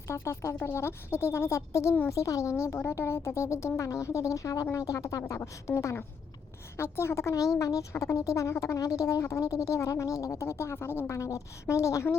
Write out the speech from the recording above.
Cash cash cash গরিয়ারে ইতি জানি যেতিগিন মুসি পারি আনি বড় টড় তো যেদিন বানাই যেদিন হা যাব না, ইতি হতে যাবো যাবো তুমি বানাও। আচ্ছা, হতক্ষণ আই বানের, হতক্ষণ ইতি বানার, হতক্ষণ I video করে, হতক্ষণ ইতি ভিডিও করার, মানে এলে করতে করতে আচারে কিন বানাইবে। মানে এখনই।